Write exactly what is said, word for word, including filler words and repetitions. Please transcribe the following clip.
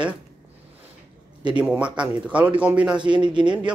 Jadi mau makan gitu. Kalau dikombinasi ini giniin dia.